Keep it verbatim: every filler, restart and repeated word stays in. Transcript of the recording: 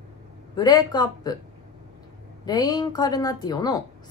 ブレイクアップ、レインカルナティオの。